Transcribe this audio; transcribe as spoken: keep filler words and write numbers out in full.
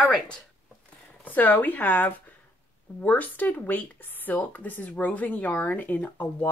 All right, so we have worsted weight silk. This is roving yarn in a